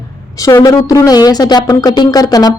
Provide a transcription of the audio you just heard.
Shoulder उतरू नये यासाठी आपण कटिंग करताना.